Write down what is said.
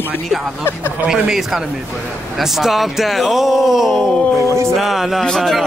My nigga, I love you. MMA is kind of mid, but that's Stop that. Oh, nah.